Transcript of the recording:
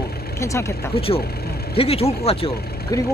괜찮겠다. 그렇죠. 되게 좋을 것 같죠. 그리고.